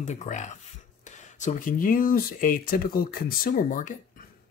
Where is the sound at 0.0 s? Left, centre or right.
Left.